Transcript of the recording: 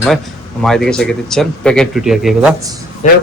মা এদিকে সেঁকে দিচ্ছেন প্যাকেট রুটি আর কি এগুলা।